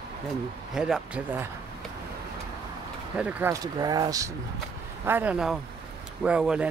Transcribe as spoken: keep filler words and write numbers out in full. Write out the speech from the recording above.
Then head up to the, head across the grass, and I don't know where we'll end.